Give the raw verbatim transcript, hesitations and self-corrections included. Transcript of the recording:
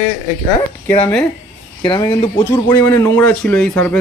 কেরামে কেরামে কিন্তু প্রচুর পরিমাণে নোংরা ছিল এই সারফেস।